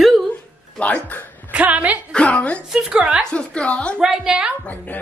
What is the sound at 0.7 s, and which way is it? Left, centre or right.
Speech, centre.